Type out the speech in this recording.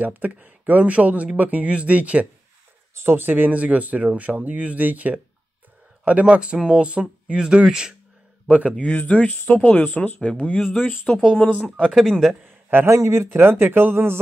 Yaptık. Görmüş olduğunuz gibi bakın %2. Stop seviyenizi gösteriyorum şu anda. %2. Hadi maksimum olsun %3. Bakın %3 stop oluyorsunuz ve bu %3 stop olmanızın akabinde herhangi bir trend yakaladığınız